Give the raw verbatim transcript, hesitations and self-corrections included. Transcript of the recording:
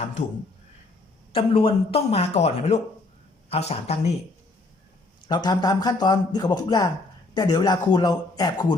ามถุง จำนวนต้องมาก่อนเห็นไหมลูก เอาสามตั้งนี่ เราทำตามขั้นตอนที่เขาบอกทุกอย่าง แต่เดี๋ยวเวลาคูณเราแอบคูณ